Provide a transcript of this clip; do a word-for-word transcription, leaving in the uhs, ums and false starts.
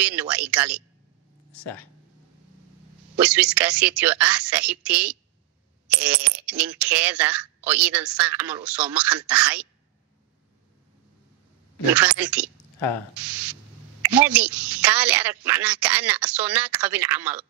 Weynna waa igali. Sax. Wiswiskaaseti oo ah saaxiibtey ee ninkeeda oo iidan saan camal usoo maqan tahay, mafahanti? Ha. Caadi kaali arag, macnaha kaana asoo naag qabin camal.